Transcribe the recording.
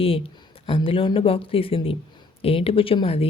అందులో ఉన్న బాక్స్ తీసింది. ఏంటి బుజ్జమ్మ అది?